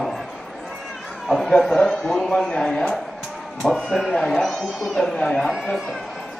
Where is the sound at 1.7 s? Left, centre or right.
Centre.